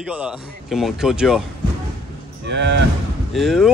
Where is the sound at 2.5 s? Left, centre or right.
Right.